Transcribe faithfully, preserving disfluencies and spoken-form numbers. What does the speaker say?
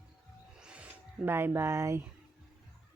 Bye bye.